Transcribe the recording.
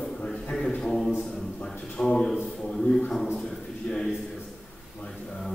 Like hackathons and like tutorials for newcomers to FPGAs. There's like